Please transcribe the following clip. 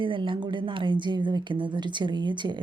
ഇതെല്ലാം കൂടി ഒന്ന് അറേഞ്ച് ചെയ്ത് വെക്കുന്നത് ഒരു ചെറിയ